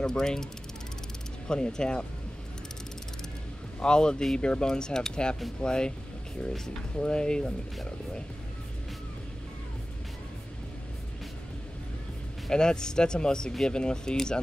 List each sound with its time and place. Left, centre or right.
0.0 s speech: centre
1.5 s speech: centre
3.8 s speech: left
7.0 s speech: left
12.4 s speech: centre